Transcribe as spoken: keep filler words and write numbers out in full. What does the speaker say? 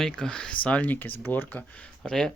Мийка, сальники, зборка, ре.